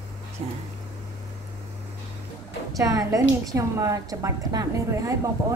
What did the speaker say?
ចាឥឡូវនាងខ្ញុំច្បាច់ក្តាប់នេះរួចហើយបងប្អូន។